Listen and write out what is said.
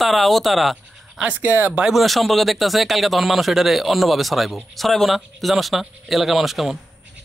তারা ও তারা। আজকে ভাই বোনের সম্পর্ক দেখতেছে, কালকে তখন মানুষ এটারে অন্যভাবে ছড়াইবো, ছড়াইবো না? তুই জানোস না এলাকার মানুষ কেমন?